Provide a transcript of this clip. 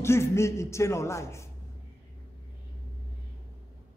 Give me eternal life.